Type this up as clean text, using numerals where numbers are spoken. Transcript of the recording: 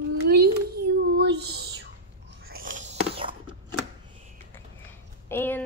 And